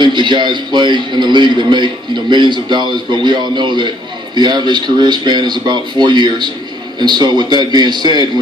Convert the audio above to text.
Think the guys play in the league that make millions of dollars, but we all know that the average career span is about 4 years. And so with that being said,